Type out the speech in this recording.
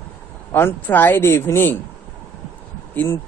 On Friday evening. কিন্তু।